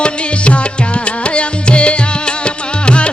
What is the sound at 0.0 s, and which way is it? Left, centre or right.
Music, left.